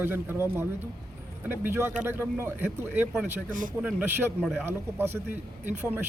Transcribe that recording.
આયોજન કરવામાં આવ્યું હતું. અને બીજો આ કાર્યક્રમનો હેતુ એ પણ છે કે લોકોને નસીહત મળે, આ લોકો પાસેથી ઇન્ફોર્મેશન.